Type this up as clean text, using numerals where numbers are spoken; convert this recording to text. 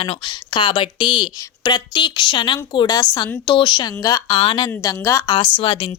కాబట్టి ప్రతి క్షణం కూడా సంతోషంగా, ఆనందంగా ఆస్వాదించు.